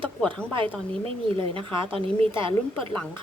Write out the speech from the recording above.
ตะกั่วทั้งใบตอนนี้ไม่มีเลยนะคะ ตอนนี้มีแต่รุ่นเปิดหลัง